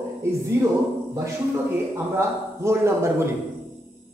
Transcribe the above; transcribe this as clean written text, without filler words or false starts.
এই জিরো বা শূন্যকে আমরা হোল নাম্বার বলি।